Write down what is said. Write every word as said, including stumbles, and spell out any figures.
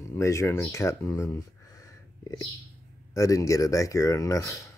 Measuring and cutting, and I didn't get it accurate enough.